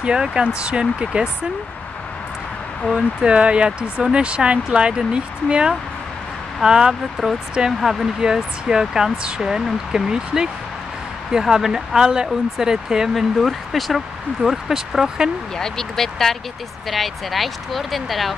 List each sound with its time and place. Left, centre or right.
0.0 s speech: centre
2.9 s speech: centre
7.2 s speech: centre
7.8 s speech: centre
13.1 s speech: centre
15.5 s speech: centre